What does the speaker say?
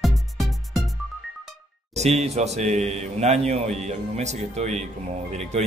Sí, yo hace un año y algunos meses que estoy como director.